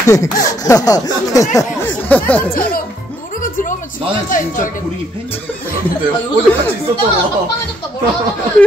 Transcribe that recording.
처럼 모르고 들어오면 죽는다 나는 진짜 보링이 팬이야. 어제 같이 있었잖아. 빵빵해졌다 뭐라 하면.